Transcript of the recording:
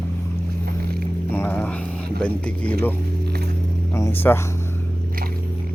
Mga 20 kilo ang isa.